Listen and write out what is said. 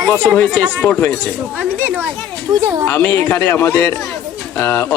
বছর হয়েছে স্পোর্ট হয়েছে। আমি এখানে আমাদের।